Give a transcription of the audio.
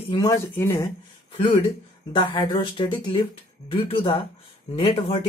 Immerse in a fluid, the hydrostatic lift due to the net vertical.